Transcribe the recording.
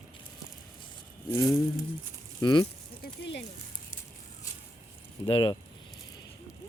হুম। ধরো।